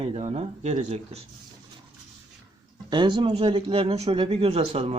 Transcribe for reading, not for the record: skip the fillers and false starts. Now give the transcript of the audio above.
Meydana gelecektir. Enzim özelliklerine şöyle bir göz atalım.